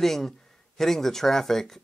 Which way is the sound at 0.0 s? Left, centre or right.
Centre.